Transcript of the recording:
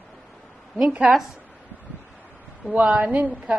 Ninkaas waa ninka.